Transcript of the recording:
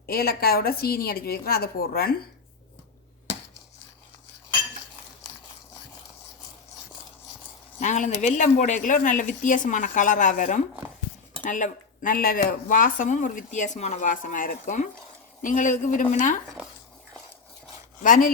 ஏலக்காயோட சீனி அடித்து வைக்கிறோம், அதை போடுறேன். நாங்கள் இந்த வெல்லம் போடக்குள்ள ஒரு நல்ல வித்தியாசமான கலராக வரும். நல்ல நல்ல வாசமும் ஒரு வித்தியாசமான வாசமாக இருக்கும். நீங்கள் இதுக்கு விரும்பினா வனிலா.